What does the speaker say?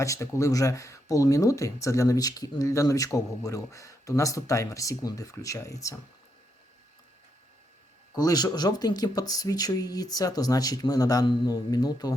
Бачите, коли вже полминуты, це для новичков говорю, то у нас тут таймер секунди включається. Коли жовтеньким підсвічується, то значить, ми на дану минуту.